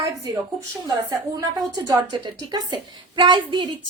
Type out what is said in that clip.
50, খুব সুন্দর আছে। ওড়নাটা হচ্ছে জর্জেটের, ঠিক আছে? প্রাইস দিয়ে দিচ্ছি।